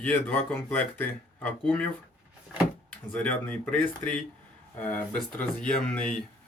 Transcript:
Є два комплекти акумів, зарядний пристрій, бистроз'ємний.